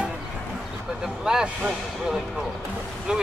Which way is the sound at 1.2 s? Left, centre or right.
Centre.